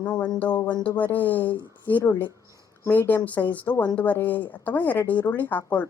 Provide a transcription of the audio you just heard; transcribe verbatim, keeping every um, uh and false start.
ಒಂದು ಒಂದೂವರೆ ಈರುಳ್ಳಿ, ಮೀಡಿಯಮ್ ಸೈಜ್ದು ಒಂದೂವರೆ ಅಥವಾ ಎರಡು ಈರುಳ್ಳಿ ಹಾಕ್ಕೊಳ್ಬೇಕು.